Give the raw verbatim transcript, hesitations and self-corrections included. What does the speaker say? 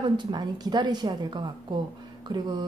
좀 많이 기다리셔야 될 것 같고, 그리고.